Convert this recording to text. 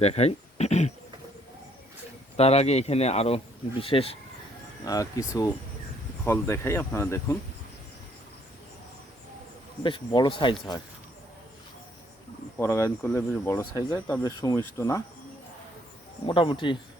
দেখাই। তার আগে এখানে আরও বিশেষ কিছু ফল দেখাই, আপনারা দেখুন। বেশ বড় সাইজ হয়, পরাগায়ন করলে বেশ বড় সাইজ হয়, তবে সুমিষ্ট না, মোটামুটি।